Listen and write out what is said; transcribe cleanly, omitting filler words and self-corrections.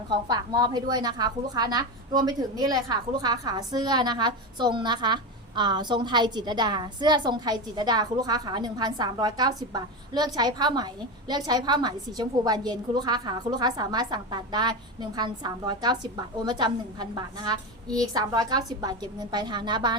ของฝากมอบให้ด้วยนะคะ คุณลูกค้านะ รวมไปถึงนี่เลยค่ะ คุณลูกค้าขาเสื้อนะคะ ทรงนะคะ ทรงไทยจิตรดา เสื้อทรงไทยจิตรดา คุณลูกค้าขา1,390 บาท เลือกใช้ผ้าไหม เลือกใช้ผ้าไหมสีชมพูบานเย็น คุณลูกค้าขาคุณลูกค้าสามารถสั่งตัดได้ 1,390 บาท โอนมาจำ1,000 บาทนะคะ อีก 390 บาทเก็บเงินไปทางหน้าบ้าน